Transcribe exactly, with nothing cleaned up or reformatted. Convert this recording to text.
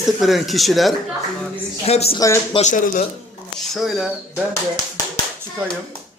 Destek veren kişiler hepsi gayet başarılı. Şöyle ben de çıkayım.